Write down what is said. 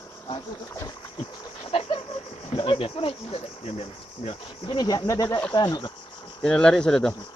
Ah, itu, tu. Tarik, tarik, tarik. Enggak, biar. Itu naik, bisa deh. Biar, biar, biar. Begini sih, enggak ada anu tu. Tidak lari sudah tu.